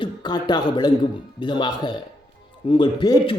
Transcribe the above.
எடுத்துக்காட்டாக விளங்கும் விதமாக உங்கள் பேச்சு.